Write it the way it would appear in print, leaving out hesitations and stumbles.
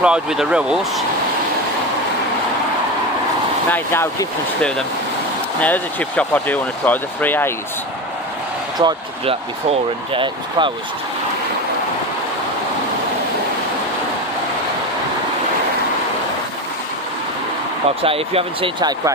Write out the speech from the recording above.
Complied with the rules. Made no difference to them. Now there's a chip shop I do want to try, the 3A's. I tried to do that before and it was closed. Like I say, if you haven't seen Takeaway